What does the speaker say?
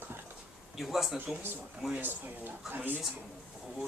І, власне, тому ми у Хмельницькому говоримо.